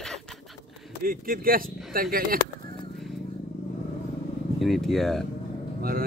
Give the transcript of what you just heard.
Gigit guys tengkeknya. Ini dia.